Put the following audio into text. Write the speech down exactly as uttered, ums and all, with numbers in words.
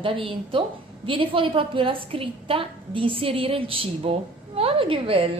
Andamento, viene fuori proprio la scritta di inserire il cibo. Guarda che bello!